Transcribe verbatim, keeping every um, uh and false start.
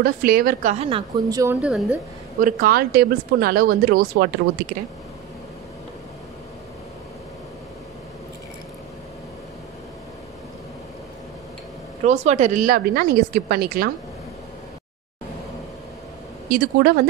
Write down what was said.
கூட ஃப்ளேவருக்காக நான் கொஞ்சோண்டு வந்து ஒரு கால் டேபிள் ஸ்பூன் அளவு வந்து ரோஸ் வாட்டர் ஊற்றிக்கிறேன். ரோஸ் வாட்டர் இல்லை அப்படின்னா நீங்கள் ஸ்கிப் பண்ணிக்கலாம். இது கூட வந்து